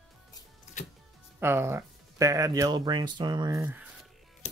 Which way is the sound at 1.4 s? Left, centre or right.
Centre.